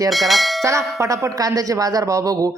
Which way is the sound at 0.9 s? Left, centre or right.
Right.